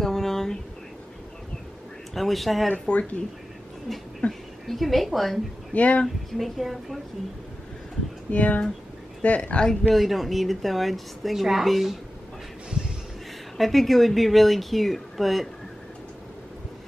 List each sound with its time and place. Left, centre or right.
0.0 s a sound: centre
2.1 s a woman's voice: centre
2.9 s speech: left
4.3 s a woman's voice: centre
5.7 s speech: left
6.0 s a woman's voice: centre
8.3 s speech: left
9.9 s a woman's voice: centre
13.6 s a woman's voice: centre